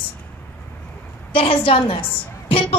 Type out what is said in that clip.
That has done this. Pitbull.